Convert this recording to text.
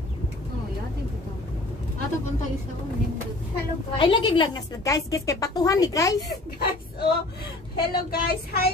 Oh, yati ko to. Ato punta isa ko nindot. Hello guys. Ay lagi lang guys, guys kay batuhan ni guys. Guys, oh. Hello guys. Hi.